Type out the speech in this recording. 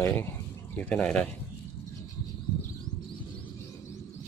Đấy, như thế này đây.